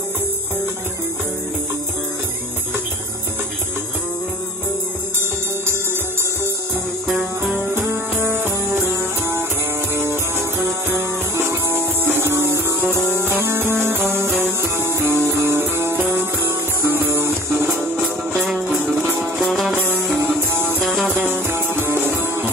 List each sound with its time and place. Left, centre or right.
7.5 s music: right
18.5 s music: centre
19.9 s music: right
20.8 s music: centre
21.1 s music: right